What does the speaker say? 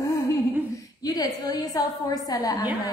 Judith, wil je jezelf voorstellen aan